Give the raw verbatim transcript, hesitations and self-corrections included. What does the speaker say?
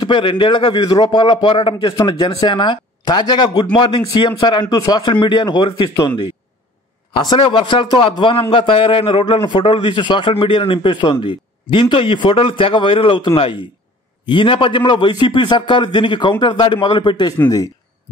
పై రెండేళ్లుగా వివిధ రూపాల్లో పోరాటం చేస్తున్న జనసేన తాజాగా good morning CM sir అంటూ సోషల్ మీడియాను హోరెత్తిస్తోంది. అసలే వర్షాలతో అధ్వానంగా తయారైన రోడ్లను ఫోటోలు తీసి సోషల్ మీడియాను నింపేస్తోంది. దీంతో ఈ ఫోటోలు తెగ వైరల్ అవుతున్నాయి. ఈ నేపథ్యంలో వైసీపీ సర్కారు దీనికి కౌంటర్ దాడి మొదలుపెట్టేసింది.